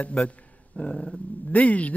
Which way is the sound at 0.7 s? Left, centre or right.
Centre.